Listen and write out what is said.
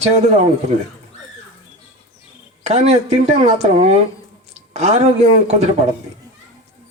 చేదుగా ఉంటుంది, కానీ తింటే మాత్రం ఆరోగ్యం కుదిరిపడుద్ది.